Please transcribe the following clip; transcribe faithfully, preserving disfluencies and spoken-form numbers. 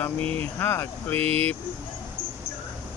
มีห้ากลีบ